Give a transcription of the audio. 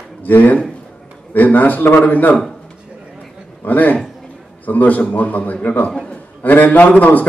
Jayan, national award winner. മോനെ സന്തോഷം, മോൻ വന്നു കേട്ടോ. അങ്ങനെ എല്ലാവർക്കും നമസ്കാരം.